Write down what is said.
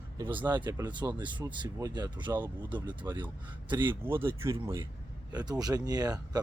И вы знаете, апелляционный суд сегодня эту жалобу удовлетворил. 3 года тюрьмы. Это уже не, как